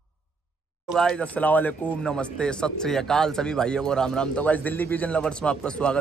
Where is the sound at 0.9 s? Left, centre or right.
Centre.